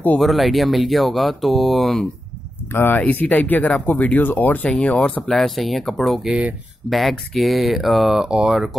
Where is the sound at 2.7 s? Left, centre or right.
Left.